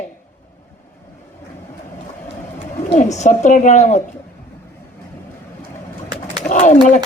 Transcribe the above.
नाही, 17 टाळ्या मात्र. काय मला.